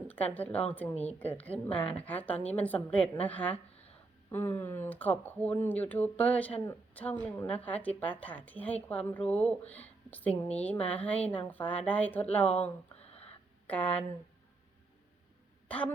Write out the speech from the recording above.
การทดลองจึงนี้เกิดขึ้นมานะคะ ตอนนี้มันสำเร็จนะคะ ขอบคุณยูทูบเบอร์ช่องหนึ่งนะคะ จิปาถะที่ให้ความรู้ สิ่งนี้มาให้นางฟ้าได้ทดลอง การ ทำ